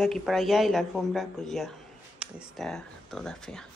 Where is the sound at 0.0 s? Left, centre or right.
Centre.